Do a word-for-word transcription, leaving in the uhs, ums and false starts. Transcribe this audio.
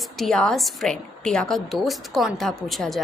Tia's friend? टिया का दोस्त कौन था पूछा जाए।